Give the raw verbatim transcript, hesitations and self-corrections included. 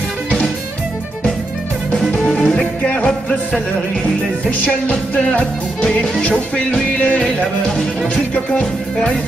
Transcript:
Les carottes, le céleri, les échalotes à couper, chauffer l'huile et la beurre dans une cocotte.